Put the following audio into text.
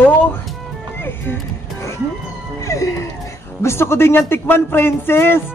Oh. Gusto ko din yan tikman, princess.